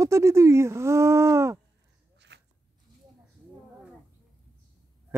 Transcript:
Tadi itu ya.